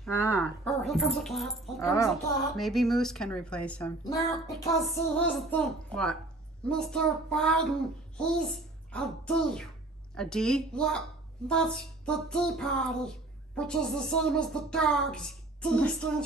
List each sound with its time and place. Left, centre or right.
0.0 s a woman's voice: centre
6.7 s a woman's voice: centre